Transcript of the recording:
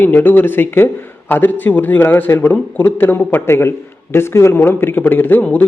நெடுவரிசைக்கு அதிர்ச்சி உறிஞ்சிகளாக செயல்படும் குருத்தெலும்பு பட்டைகள் டிஸ்குகள் மூலம் பிரிக்கப்படுகிறது.